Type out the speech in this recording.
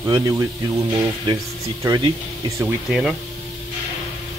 We need to remove the C30, it's a retainer.